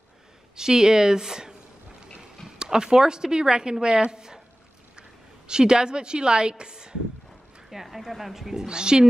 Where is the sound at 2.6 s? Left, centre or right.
Right.